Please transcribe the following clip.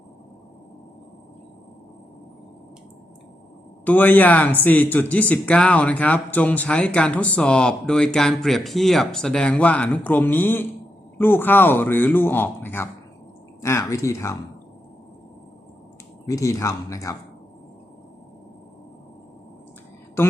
ตัวอย่าง 4.29 นะครับ จงใช้การทดสอบโดยการเปรียบเทียบแสดงว่าอนุกรมนี้ ลู่เข้าหรือลู่ออกนะครับ วิธีทำนะครับ ตรง